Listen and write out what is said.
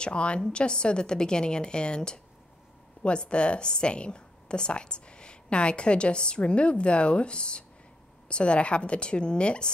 On just so that the beginning and end was the same, the sides. Now I could just remove those so that I have the two knit.